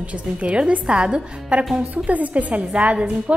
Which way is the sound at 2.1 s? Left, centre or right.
Right.